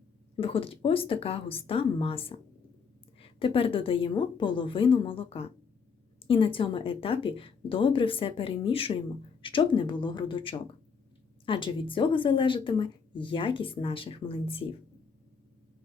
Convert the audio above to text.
Виходить ось така густа маса. Тепер додаємо половину молока. І на цьому етапі добре все перемішуємо, щоб не було грудочок. Адже від цього залежатиме якість наших млинців.